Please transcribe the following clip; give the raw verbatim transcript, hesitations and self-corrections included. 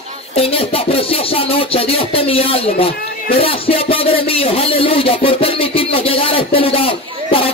En esta preciosa noche, Dios de mi alma. Gracias, Padre mío, aleluya, por permitirnos llegar a este lugar para